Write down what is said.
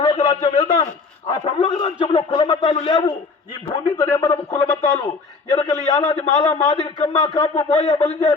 పరలోక రాజ్యం వెళ్దాం. ఆ పరలోక రాజ్యంలో కులమతాలు లేవు. ఈ భూమి మీదనే మనం కులమతాలు ఎరకలి, యానాది, మాల, మాదిగ, కమ్మ, కాపు, బోయ, బలిజ,